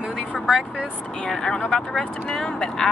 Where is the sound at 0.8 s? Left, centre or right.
Left.